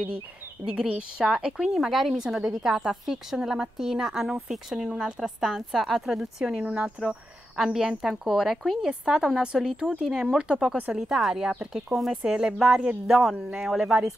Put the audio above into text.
Di Grisha, e quindi magari mi sono dedicata a fiction la mattina, a non fiction in un'altra stanza, a traduzioni in un altro ambiente ancora, e quindi è stata una solitudine molto poco solitaria, perché è come se le varie donne o le varie